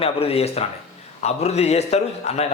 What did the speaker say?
అభివృద్ధి చేస్తారని. అభివృద్ధి చేస్తారు అన్న.